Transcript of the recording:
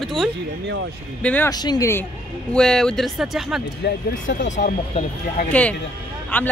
بتقول؟ 120. ب 120 جنيه. والدرسات يا أحمد؟ لا، الدرسات أسعار مختلفة، في حاجة كام؟ زي كده. عامله.